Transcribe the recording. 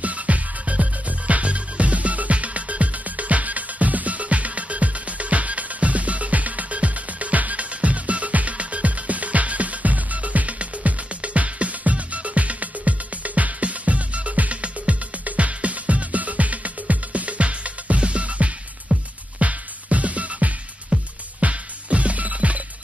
(no speech)